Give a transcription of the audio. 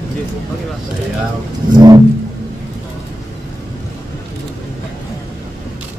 Saya.